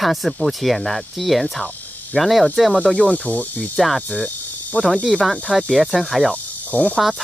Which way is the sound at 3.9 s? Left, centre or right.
Centre.